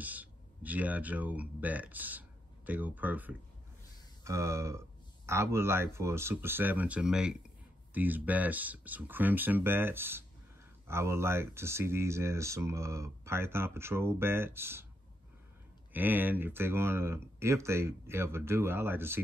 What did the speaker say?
G.I. Joe bats. They go perfect. I would like for Super7 to make these bats some Crimson bats. I would like to see these as some Python Patrol bats. And if they ever do, I like to see